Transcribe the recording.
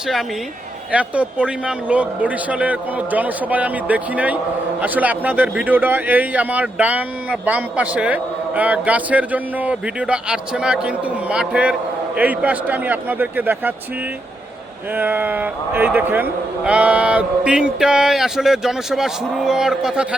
আমি এত পরিমাণ লোক বরিশালের কোনো জনসভায় আমি দেখি নাই। আসলে আপনাদের ভিডিওটা এই আমার ডান বাম পাশে গাছের জন্য ভিডিওটা আসছে না, কিন্তু মাঠের এই পাশটা আমি আপনাদেরকে দেখাচ্ছি। এই দেখেন, 3টায় আসলে জনসভা শুরু হওয়ার কথা।